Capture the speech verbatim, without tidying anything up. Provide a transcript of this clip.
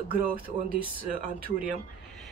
growth on this uh, anthurium.